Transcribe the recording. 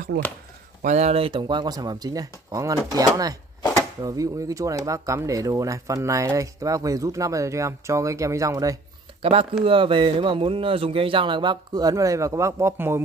Luôn. Ngoài ra đây tổng quan con sản phẩm chính đây, có ngăn kéo này. Rồi ví dụ như cái chỗ này các bác cắm để đồ này, phần này đây các bác về rút nắp này cho em, cho cái kem đánh răng vào đây. Các bác cứ về nếu mà muốn dùng kem đánh răng là các bác cứ ấn vào đây và các bác bóp mồi.